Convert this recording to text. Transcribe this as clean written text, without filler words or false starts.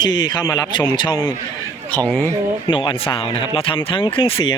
ที่เข้ามารับชมช่อง ของโหน่งออนซาวนะครับ เราทำทั้งเครื่องเสียง